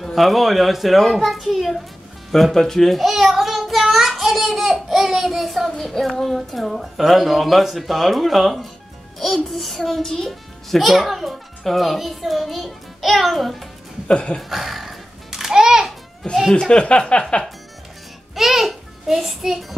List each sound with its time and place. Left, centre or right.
0.0 s a child's voice: centre
3.0 s child singing: centre
3.8 s a sound: centre
5.8 s a child's voice: centre
14.0 s a sound: left
14.5 s music: centre
16.2 s speech: centre
16.7 s a sound: left
18.3 s a child's voice: centre